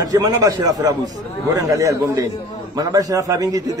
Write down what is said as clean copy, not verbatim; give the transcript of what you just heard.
Ati mana Bashirafi rabusi. Bora angalia album deni. Mana Bashirafi abingi tete.